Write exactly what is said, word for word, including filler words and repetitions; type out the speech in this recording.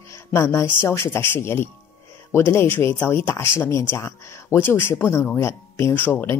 慢慢消失在视野里。我的泪水早已打湿了面颊，我就是不能容忍别人说我的。